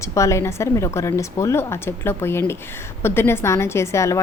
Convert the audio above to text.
పాలైనా సరే మీరు ఒక 2 స్పూన్లు ఆ చెట్లో పోయండి. పొద్దున్నే స్నానం చేసే అలవాటు.